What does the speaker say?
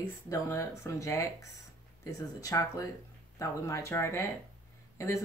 Donut from Jack's. This is a chocolate. Thought we might try that. And this